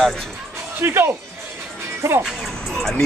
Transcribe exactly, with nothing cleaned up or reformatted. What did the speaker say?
Chico, come on. I need.